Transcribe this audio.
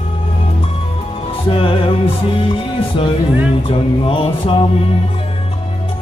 相思碎尽我心。